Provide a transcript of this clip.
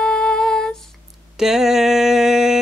Day.